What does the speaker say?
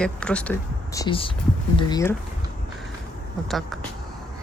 Як просто чийсь двір. Отак.